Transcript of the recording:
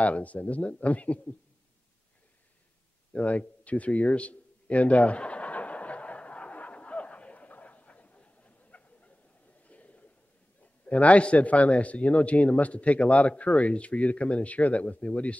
Silence then, isn't it? I mean, in like 2-3 years. And I said, finally, I said, you know, Jean, it must have taken a lot of courage for you to come in and share that with me. What do you